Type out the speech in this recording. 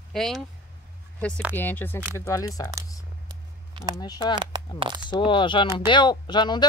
Em recipientes individualizados. Ah, mas já amassou, já não deu.